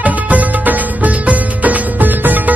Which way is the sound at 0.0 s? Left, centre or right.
Right.